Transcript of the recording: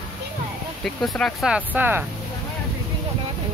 Tikus raksasa.